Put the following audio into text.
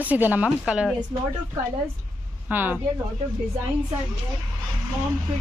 ಇದೆನಾ ma'am colour? Yes, lot of colors are there, lot of designs are there. Mom fit.